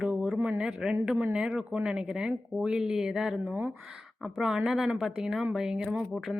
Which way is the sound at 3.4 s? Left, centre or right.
Right.